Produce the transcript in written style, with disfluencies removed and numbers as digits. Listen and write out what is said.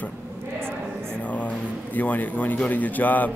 You know, when you go to your job.